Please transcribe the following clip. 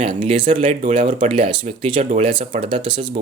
Laser light डोळ्यावर पडल्यास व्यक्तीच्या डोळ्याचा पडदा तसंच.